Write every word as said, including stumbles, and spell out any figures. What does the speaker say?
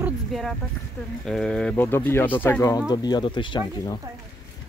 Brud zbiera tak w tym. Yy, bo dobija do tego, ścianie, no. dobija do tej ścianki, no. Tutaj.